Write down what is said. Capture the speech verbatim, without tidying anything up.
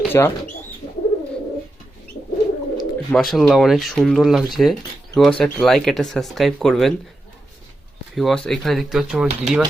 বাচ্চা, মাশাল্লাহ, অনেক সুন্দর লাগছে। ভিউয়ার্স, একটা লাইক, একটা সাবস্ক্রাইব করবেন। ভিউয়ার্স, এখানে দেখতে পাচ্ছ আমার গিরিবাজ।